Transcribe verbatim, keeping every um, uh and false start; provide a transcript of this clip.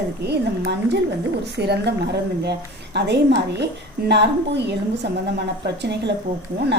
அதுக்கு இந்த மஞ்சள் வந்து ஒரு சிறந்த மருந்துங்க. அதே மாதிரி நரம்பு எலும்பு சம்மந்தமான பிரச்சனைகளை போக்கும்.